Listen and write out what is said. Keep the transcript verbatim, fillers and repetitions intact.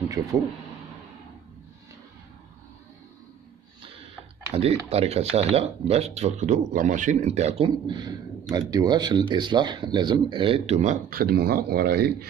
نشوفوا هذه طريقة سهلة باش تفقدوا la machine نتاعكم، ما ديوهاش للإصلاح، لازم غير نتوما تخدموها وراهي.